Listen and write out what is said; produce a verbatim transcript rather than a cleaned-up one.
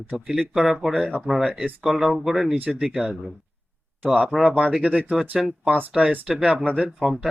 তো ক্লিক করার পরে আপনারা স্ক্রল ডাউন করে নিচের দিকে আসবেন। তো আপনারা বাঁদিকে দেখতে পাচ্ছেন পাঁচটা স্টেপে আপনাদের ফর্মটা।